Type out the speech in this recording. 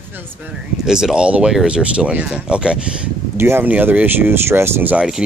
Feels better. Yeah. Is it all the way or is there still anything? Yeah. Okay. Do you have any other issues, stress, anxiety? Can you